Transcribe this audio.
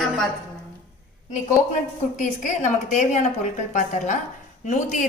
பார்த்துக்கலாம். இன்னைக்கு கோகனட் குக்கீஸ்க்கு நமக்கு தேவையான பொருட்கள் பார்த்துடலாம். 100.